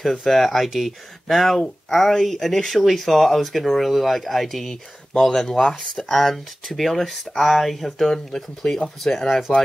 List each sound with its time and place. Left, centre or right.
0.0 s speech: centre
6.1 s speech: centre